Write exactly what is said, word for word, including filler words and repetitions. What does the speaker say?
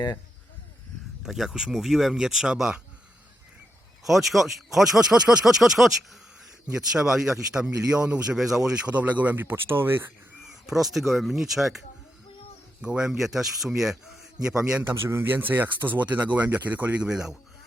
Tak jak już mówiłem, nie trzeba. Chodź, chodź, chodź, chodź, chodź, chodź, chodź, chodź, chodź. Nie trzeba jakichś tam milionów, żeby założyć hodowlę gołębi pocztowych. Prosty gołębniczek. Gołębie też w sumie nie pamiętam, żebym więcej jak sto złotych na gołębia kiedykolwiek wydał.